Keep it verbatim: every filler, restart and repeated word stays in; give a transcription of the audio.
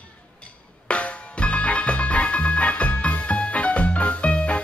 (no speech)